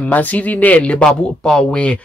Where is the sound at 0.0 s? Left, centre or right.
Left.